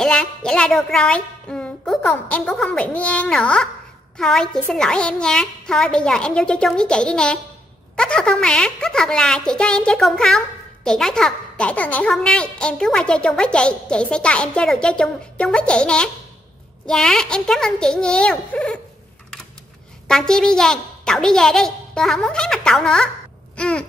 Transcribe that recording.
Vậy là được rồi. Ừ, cuối cùng em cũng không bị nghi an nữa. Thôi chị xin lỗi em nha. Thôi bây giờ em vô chơi chung với chị đi nè. Có thật không ạ? Có thật là chị cho em chơi cùng không? Chị nói thật, kể từ ngày hôm nay em cứ qua chơi chung với chị, chị sẽ cho em chơi đồ chơi chung với chị nè. Dạ, em cảm ơn chị nhiều. Còn Chibi vàng, cậu đi về đi, tôi không muốn thấy mặt cậu nữa. Ừ.